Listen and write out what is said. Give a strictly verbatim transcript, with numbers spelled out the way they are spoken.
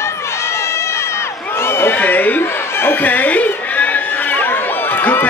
Okay, okay. Good.